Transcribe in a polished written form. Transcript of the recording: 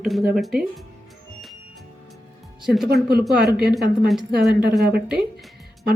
ఉంటుంది కాబట్టి చింతపండు పులుపు ఆరోగ్యానికి అంత మంచిది కాదంటారు కాబట్టి. మనం.